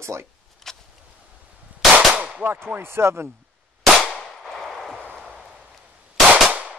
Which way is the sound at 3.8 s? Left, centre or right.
Centre.